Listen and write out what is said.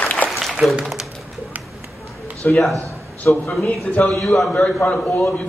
Good. So yes. So for me to tell you, I'm very proud of all of you.